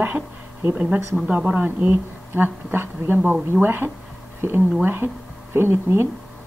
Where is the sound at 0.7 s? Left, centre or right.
Right.